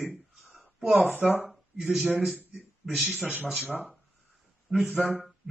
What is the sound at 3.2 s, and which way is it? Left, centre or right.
Speech, right.